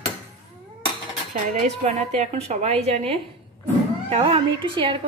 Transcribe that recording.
Fried rice বানাতে এখন সবাই জানে, তাও আমি একটু শেয়ার।